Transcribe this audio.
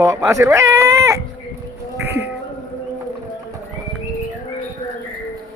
Bawa pasir, weh.